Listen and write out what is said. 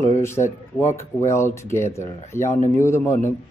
That work well together. အရောင်နှစ်မျိုးသို့မဟုတ်။